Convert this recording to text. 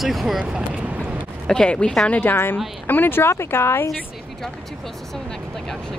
Horrifying. Okay, we found a dime. I'm going to drop it, guys. Seriously, if you drop it too close to someone, that could actually